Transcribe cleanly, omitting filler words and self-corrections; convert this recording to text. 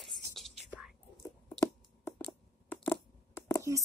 This is Gingerbot. Here's